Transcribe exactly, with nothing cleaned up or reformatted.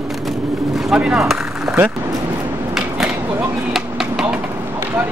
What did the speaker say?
가비나. 네? 이거 형이 아웃.